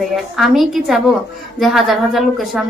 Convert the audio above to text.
আমি কি চাবো যে হাজার হাজার লোকের সামনে।